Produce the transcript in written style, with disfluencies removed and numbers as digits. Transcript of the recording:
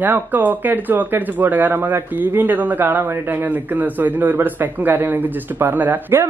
ഞാൻ ഒക്കെ ഓക്കെ അടിച്ച് ഓക്കെ അടിച്ച് പോട്ടെ, കാരണം നമുക്ക് ആ ടിവിന്റെ ഇതൊന്ന് കാണാൻ വേണ്ടിയിട്ട് അങ്ങനെ നിൽക്കുന്നത്. സോ ഇതിന്റെ ഒരുപാട് സ്പെക്കും കാര്യങ്ങളും നിങ്ങൾക്ക് ജസ്റ്റ് പറഞ്ഞുതരാം.